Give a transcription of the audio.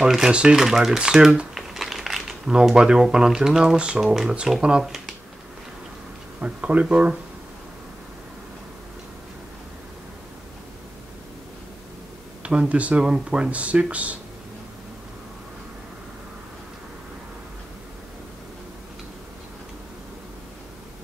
How you can see, the bag is sealed, nobody open until now, so let's open up my caliper. 27.6.